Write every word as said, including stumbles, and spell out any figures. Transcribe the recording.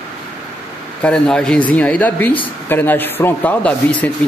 Carenagenzinha aí da Biz, carenagem frontal da Biz cento e vinte.